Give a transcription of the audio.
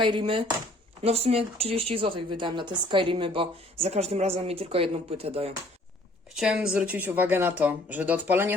Skyrimy. No w sumie 30 zł wydałem na te Skyrimy, bo za każdym razem mi tylko jedną płytę dają. Chciałem zwrócić uwagę na to, że do odpalenia